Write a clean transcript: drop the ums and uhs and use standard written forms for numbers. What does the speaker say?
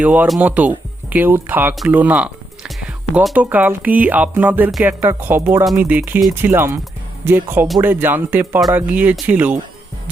দেওয়ার মতো কেউ থাকলো না। গতকালকেই আপনাদেরকে একটা খবর আমি দেখিয়েছিলাম, যে খবরে জানতে পারা গিয়েছিল।